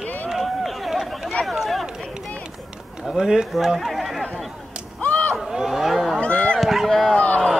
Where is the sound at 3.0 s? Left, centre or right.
Centre.